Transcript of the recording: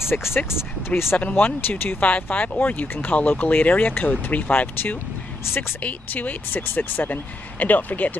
6-371-2255, or you can call locally at area code 352-682-8667. And don't forget to